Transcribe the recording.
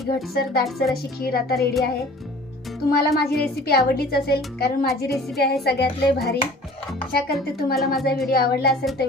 घटसर दाटसर अशी खीर आता रेडी आहे. तुम्हाला माझी रेसिपी आवडलीच असेल, कारण माझी रेसिपी आहे सगळ्यात लय भारी. आशा करते तुम्हाला माझा व्हिडिओ आवडला असेल तर.